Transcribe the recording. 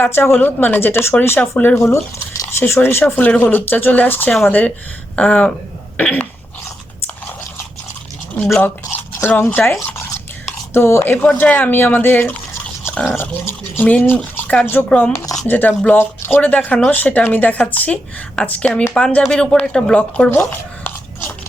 কাঁচা হলুদ, মানে যেটা সরিষা ফুলের হলুদ, সেই সরিষা ফুলের হলুদটা চলে আসছে আমাদের ব্লক রংটায়। তো এ পর্যায়ে আমি আমাদের মেন কার্যক্রম যেটা ব্লক করে দেখানো সেটা আমি দেখাচ্ছি। আজকে আমি পাঞ্জাবির উপর একটা ব্লক করব।